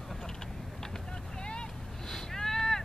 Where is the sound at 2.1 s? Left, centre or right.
Centre.